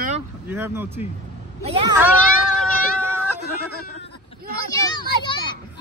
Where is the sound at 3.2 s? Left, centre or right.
Left.